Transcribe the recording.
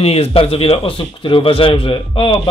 Jest bardzo wiele osób, które uważają, że o,